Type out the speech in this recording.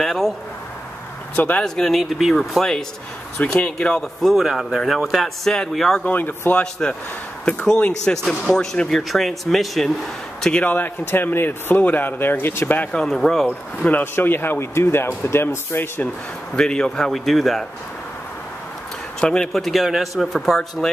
Metal. So that is going to need to be replaced, so we can't get all the fluid out of there. Now with that said, we are going to flush the cooling system portion of your transmission to get all that contaminated fluid out of there and get you back on the road. And I'll show you how we do that with the demonstration video of how we do that. So I'm going to put together an estimate for parts and labor.